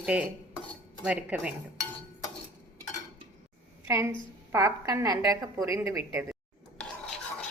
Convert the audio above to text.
வறுக்க வேண்டும். Friends, popcorn நன்றாக பொரிந்து விட்டது.